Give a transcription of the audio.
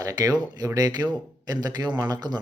ആരൊക്കെയോ എവിടെയൊക്കെയോ എന്തൊക്കെയോ മണക്കുന്നുണ്ട്.